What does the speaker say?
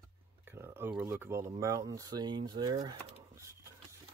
Kind of overlook of all the mountain scenes there. Let's see.